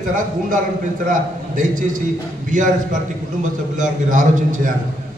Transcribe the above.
పెంచరా, గూండాలను పెంచరా? దయచేసి BRS party కుటుంబ సభ్యులారు మీరు ఆలోచన చేయాలి.